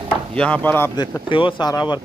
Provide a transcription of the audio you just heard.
यहाँ पर आप देख सकते हो सारा वर्क।